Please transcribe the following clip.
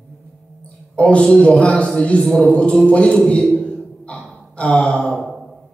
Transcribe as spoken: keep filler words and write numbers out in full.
Also, your hands, they use the word of God. So for you to be uh, uh,